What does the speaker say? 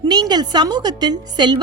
நீங்கள் சமூகத்தில்.